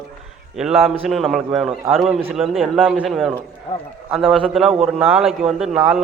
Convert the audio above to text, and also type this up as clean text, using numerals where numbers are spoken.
எல்லா மிஷினும் நம்மளுக்கு வேணும். அறுவை மிஷின்லேருந்து எல்லா மிஷினும் வேணும். அந்த வருஷத்தில் ஒரு நாளைக்கு வந்து 4.